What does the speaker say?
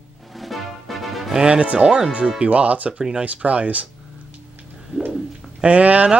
And it's an orange rupee. Wow, that's a pretty nice prize. And